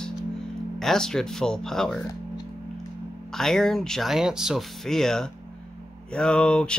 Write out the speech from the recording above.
Astrid Full Power. Iron Giant Sophia. Yo,